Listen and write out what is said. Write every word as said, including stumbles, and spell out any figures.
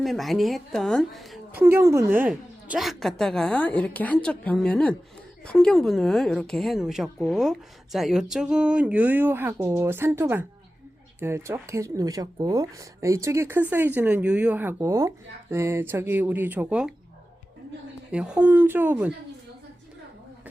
많이 했던 풍경분을 쫙 갖다가 이렇게 한쪽 벽면은 풍경분을 이렇게 해 놓으셨고, 자, 요쪽은 유유하고 산토방 쭉 해 놓으셨고, 이쪽에 큰 사이즈는 유유하고, 예, 저기 우리 저거 예, 홍조분.